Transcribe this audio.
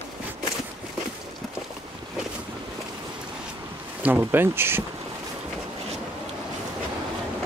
Another bench.